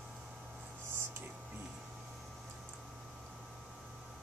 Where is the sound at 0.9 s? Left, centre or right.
Right.